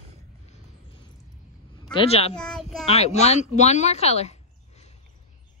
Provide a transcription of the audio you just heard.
Good job. All right, one more color.